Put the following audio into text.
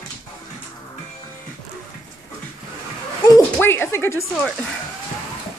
Oh, wait, I think I just saw it.